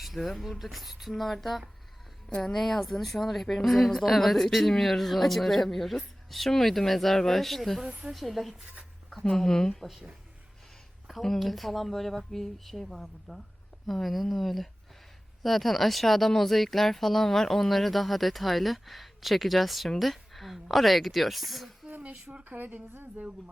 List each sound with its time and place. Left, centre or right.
0.0 s speech: centre
7.9 s a woman's voice: right
8.1 s speech: centre
9.3 s speech: centre
11.1 s speech: centre
22.3 s speech: right